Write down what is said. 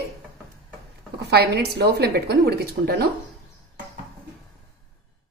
ఒక 5 మినిట్స్ లో ఫ్లేమ్ పెట్టుకొని ఉడికించుకుంటాను.